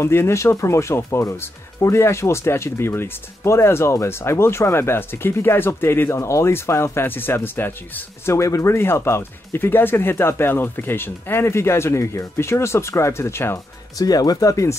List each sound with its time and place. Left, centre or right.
0.0 s speech: left
8.4 s speech: left
13.9 s speech: left